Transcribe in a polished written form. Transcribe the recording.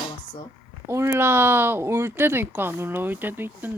왔어? 올라올 때도 있고 안 올라올 때도 있던데.